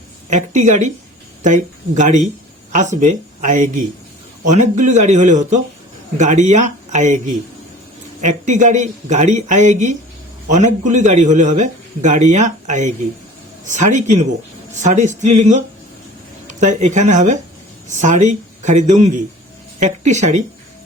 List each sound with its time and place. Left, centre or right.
0.3 s a man's voice: right
8.2 s a man's voice: right